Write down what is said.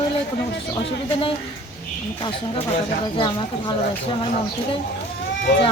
হলে কোনো অসুবিধা নেই, আমি তার সঙ্গে কথা বলবো যে আমাকে ভালোবাসে আমার মন থেকে, যে।